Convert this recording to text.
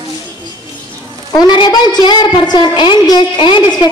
Honorable Chairperson and guests and respected.